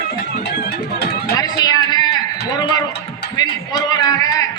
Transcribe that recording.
வரிசையாக ஒருவர் பின் ஒருவராக.